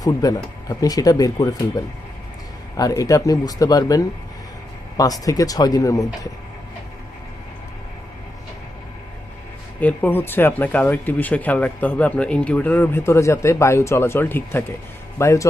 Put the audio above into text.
ফুটবে না, আপনি সেটা বের করে ফেলবেন। আর এটা আপনি বুঝতে পারবেন 5 থেকে 6 দিনের মধ্যে। এরপর হচ্ছে আপনাকে আরও একটি বিষয় খেয়াল রাখতে হবে, আপনার ইনকিউবেটরের ভেতরে যাতে বায়ু চলাচল ঠিক থাকে। বায়ু